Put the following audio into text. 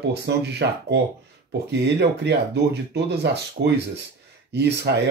Porção de Jacó, porque ele é o Criador de todas as coisas, e Israel.